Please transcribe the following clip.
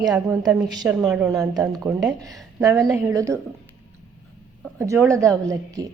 ಆಗುವಂಥ ಮಿಕ್ಸ್ಚರ್ ಮಾಡೋಣ ಅಂತ ಅಂದ್ಕೊಂಡೆ. ನಾವೆಲ್ಲ ಹೇಳೋದು ಜೋಳದ ಅವಲಕ್ಕಿ.